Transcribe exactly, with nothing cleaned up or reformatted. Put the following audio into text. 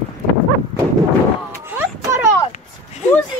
Hogy maradsz? Buzi!